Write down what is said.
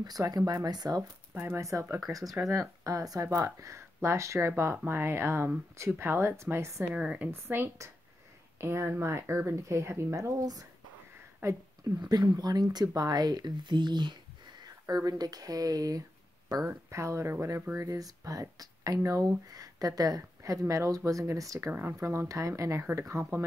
So I can buy myself a Christmas present. So I bought, last year I bought my two palettes, my Sinner and Saint and my Urban Decay Heavy Metals. I've been wanting to buy the Urban Decay Burnt palette or whatever it is, but I know that the Heavy Metals wasn't going to stick around for a long time, and I heard a compliment.